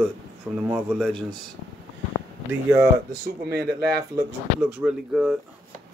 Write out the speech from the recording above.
From the Marvel Legends. The Superman that laughed looks really good.